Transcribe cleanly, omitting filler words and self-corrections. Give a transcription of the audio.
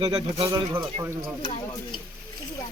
ধরো।